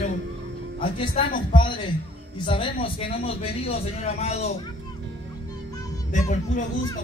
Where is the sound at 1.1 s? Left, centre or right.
Left.